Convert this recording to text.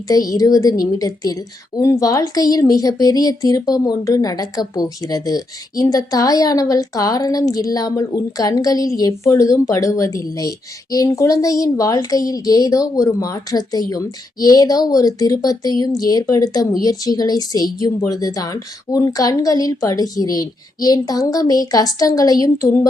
20 நிமிடத்தில் உன் வாழ்க்கையில் மிகப்பெரிய திருப்பம் ஒன்று நடக்கப் போகிறது. இந்த தாயானவள் காரணம் இல்லாமல் உன் கண்களில் எப்பொழுதும் படுவதில்லை. என் குழந்தையின் வாழ்க்கையில் ஏதோ ஒரு மாற்றத்தையும் ஏதோ ஒரு திருப்பத்தையும் ஏற்படுத்த முயற்சிகளை செய்யும் பொழுதுதான் உன் கண்களில் படுகிறேன். என் தங்கமே, கஷ்டங்களையும் துன்ப.